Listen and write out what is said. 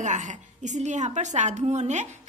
है, इसलिए यहाँ पर साधुओं ने।